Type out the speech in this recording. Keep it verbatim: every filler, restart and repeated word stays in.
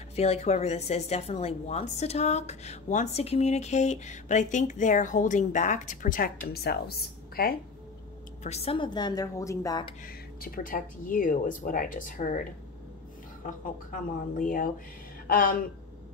I feel like whoever this is definitely wants to talk, wants to communicate, but I think they're holding back to protect themselves, okay? For some of them, they're holding back to protect you is what I just heard. Oh, come on, Leo. Um,